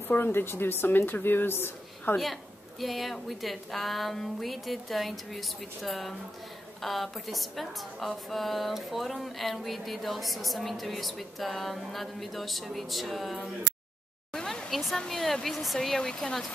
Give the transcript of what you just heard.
Forum, did you do some interviews? Yeah, we did. We did interviews with a participant of Forum, and we did also some interviews with Nadan Vidošević. Women in some business area we cannot